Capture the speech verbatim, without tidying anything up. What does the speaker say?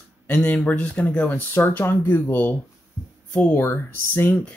And then we're just gonna go and search on Google for sync.